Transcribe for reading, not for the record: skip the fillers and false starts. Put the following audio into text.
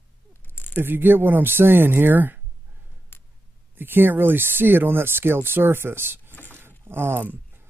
If you get what I'm saying here, you can't really see it on that scaled surface.